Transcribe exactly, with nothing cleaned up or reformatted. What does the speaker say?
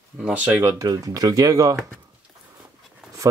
Naszego dru- drugiego.